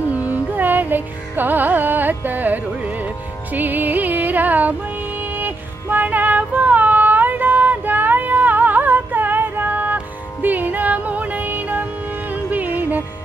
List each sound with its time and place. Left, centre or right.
0.2 s carnatic music: right
3.5 s music: right